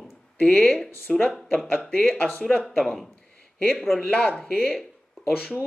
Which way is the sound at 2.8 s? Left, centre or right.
Centre.